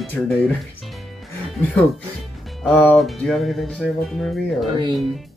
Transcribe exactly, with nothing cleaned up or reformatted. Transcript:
Turnators. No. Uh, do you have anything to say about the movie? Or? I mean,